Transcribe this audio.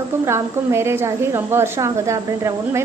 ராம்க்கும் marriage ஆகி ரொம்ப வருஷம் ஆகுது அப்படின்ற உண்மை.